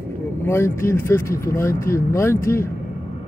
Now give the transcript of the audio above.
From 1950 to 1990.